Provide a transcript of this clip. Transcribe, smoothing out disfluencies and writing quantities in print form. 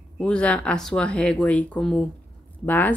Usa a sua régua aí como base.